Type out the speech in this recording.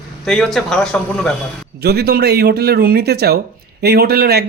তো এই হচ্ছে ভাড়ার সম্পূর্ণ ব্যাপার। যদি তোমরা এই হোটেলে রুম নিতে চাও, এই হোটেলের একদম